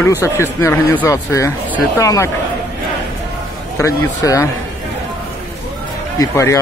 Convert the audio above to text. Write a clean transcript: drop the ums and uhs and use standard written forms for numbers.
Плюс общественной организации «Світанок», традиция и порядок.